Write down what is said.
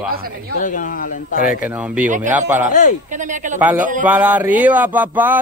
Cree que no han alentado. Cree que no son vivos. Mira, para arriba, papá.